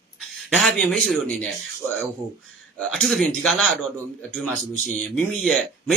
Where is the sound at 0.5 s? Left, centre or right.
Centre.